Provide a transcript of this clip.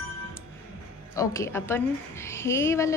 Okay, आपण हे वालं.